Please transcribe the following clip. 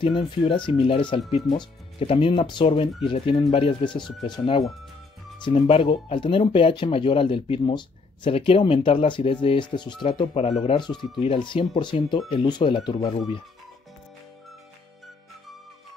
Tienen fibras similares al peat moss que también absorben y retienen varias veces su peso en agua. Sin embargo, al tener un pH mayor al del peat moss, se requiere aumentar la acidez de este sustrato para lograr sustituir al 100% el uso de la turba rubia.